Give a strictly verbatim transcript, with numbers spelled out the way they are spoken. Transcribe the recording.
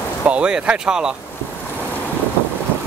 保卫也太差了。